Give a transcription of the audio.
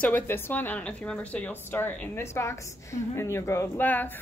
So with this one, I don't know if you remember, so you'll start in this box and you'll go left.